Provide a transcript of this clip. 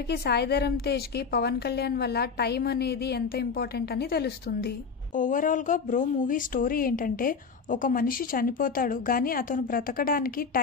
సాయి ధరమ్ తేజ్ కి పవన్ కళ్యాణ్ వల్ల టైం అనేది ఎంత ఇంపార్టెంట్ అని తెలుస్తుంది. ఓవరాల్ గా bro movie story ఏంటంటే ఒక మనిషి చనిపోతాడు, కానీ అతను బ్రతకడానికి.